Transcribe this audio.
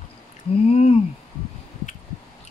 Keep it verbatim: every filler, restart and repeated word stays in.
Mm.